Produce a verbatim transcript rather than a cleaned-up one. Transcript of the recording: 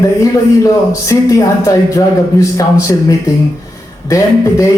The Iloilo City Anti-Drug Abuse Council meeting, then P D E A.